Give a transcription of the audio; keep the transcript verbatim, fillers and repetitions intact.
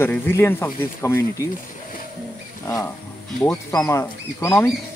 The resilience of these communities, uh, both from a economic.